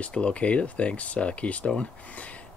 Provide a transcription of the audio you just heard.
To locate it. Thanks, Keystone.